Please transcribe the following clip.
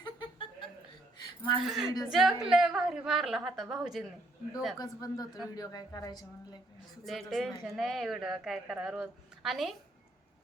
माझं video joke लय भारी मारला होता भाऊजींनी. डोकंच बंद होतं, व्हिडिओ काय करायचे म्हणले की लय सुचतच नाही. टेन्शन आहे, एवढं काय करा रोज आणि.